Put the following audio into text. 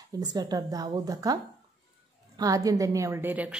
Inspector ദാവൂദക്ക ആദ്യം തന്നെ അവളുടെ രക്ഷ.